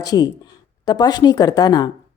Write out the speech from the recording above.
तपासणी करताना.